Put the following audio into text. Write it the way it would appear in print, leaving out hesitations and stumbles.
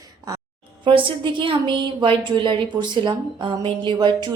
ফার্স্টের দিকে আমি হোয়াইট জুয়েলারি পরছিলাম, মেইনলি হোয়াইট।